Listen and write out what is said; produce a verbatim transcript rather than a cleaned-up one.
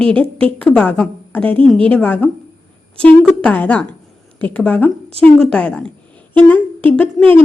ഇന്ത്യയുടെ തെക്ക് ഭാഗം, അതായത് ഇന്ത്യയുടെ ഭാഗം ചെങ്കുത്തായതാണ്. തെക്ക് ഭാഗം ചെങ്കുത്തായതാണ്. എന്നാൽ തിബത്ത് മേഖല.